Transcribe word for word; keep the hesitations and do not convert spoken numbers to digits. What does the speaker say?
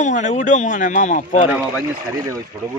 মনে উডো মনে মামা পরে। মামা বাইনে ছাড়িয়ে দেবে ছোট।